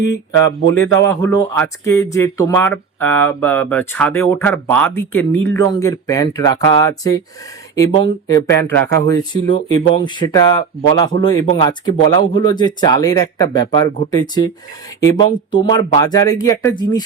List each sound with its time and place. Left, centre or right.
0.7 s speech: centre
8.3 s speech: centre